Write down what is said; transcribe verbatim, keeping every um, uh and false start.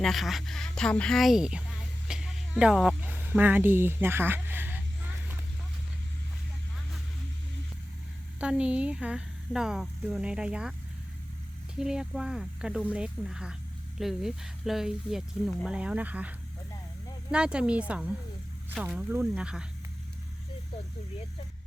นะคะทำให้ ดอกมาดีนะคะ ตอนนี้ค่ะดอกอยู่ในระยะ ที่เรียกว่ากระดุมเล็กนะคะ หรือเลยเหยียดกินหนูมาแล้วนะคะ น่าจะมีสอง สองรุ่นนะคะ